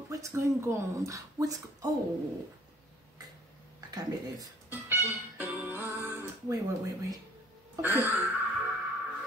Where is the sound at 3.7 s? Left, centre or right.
Right.